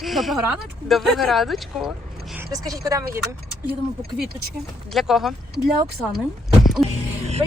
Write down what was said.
Доброго раночку. Доброго раночку. Розкажіть, куди ми їдемо? Їдемо по квіточки. Для кого? Для Оксани.